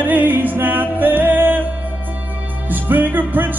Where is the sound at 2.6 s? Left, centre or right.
Right.